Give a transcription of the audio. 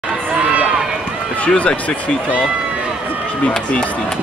If she was like 6 feet tall, she'd be beastie.